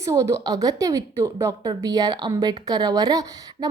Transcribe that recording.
ಅಗತ್ಯವಿತ್ತು. Doctor BR. Ambedkar ಅವರ.